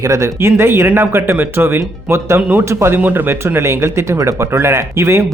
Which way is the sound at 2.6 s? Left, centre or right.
Right.